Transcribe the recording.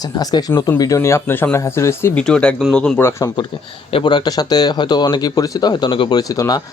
আজকে একটি নতুন ভিডিও নিয়ে আপনার সামনে হাজির হয়েছি। ভিডিওটা একদম নতুন প্রোডাক্ট সম্পর্কে। এই প্রোডাক্টের সাথে হয়তো অনেকেই পরিচিত, হয়তো অনেকে পরিচিত না।